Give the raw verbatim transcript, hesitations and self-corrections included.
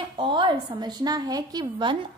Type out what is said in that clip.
और समझना है कि वन।